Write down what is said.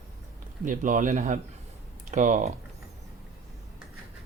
เรียบร้อยเลยนะครับ ก็